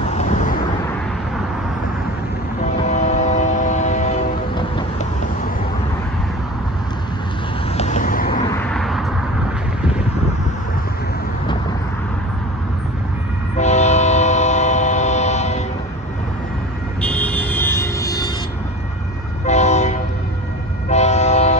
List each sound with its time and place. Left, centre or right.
0.0 s vehicle: left
2.6 s train: left
7.7 s vehicle: left
8.5 s a sound: centre
13.6 s train: left
17.0 s music: centre
19.4 s train: left